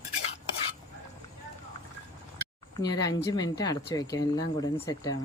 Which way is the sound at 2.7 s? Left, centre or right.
Centre.